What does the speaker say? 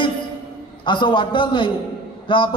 असं वाटणार नाही का आपण.